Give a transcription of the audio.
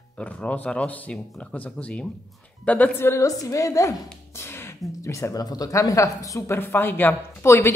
Rosa Rossi, una cosa così. Dannazione, non si vede! Mi serve una fotocamera super faiga. Poi vediamo.